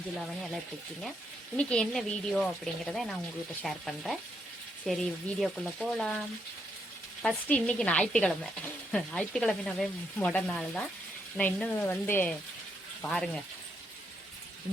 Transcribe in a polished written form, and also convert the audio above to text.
லாவணி எல்லாம் எப்படி இருக்கீங்க? இன்றைக்கி என்ன வீடியோ அப்படிங்கிறத நான் உங்கள்கிட்ட ஷேர் பண்ணுறேன். சரி, வீடியோக்குள்ளே போகலாம். ஃபஸ்ட்டு இன்றைக்கி ஞாயிற்றுக்கிழமை. ஞாயிற்றுக்கிழமைனாவே மொதல் நாள் தான். நான் இன்னும் வந்து பாருங்கள்.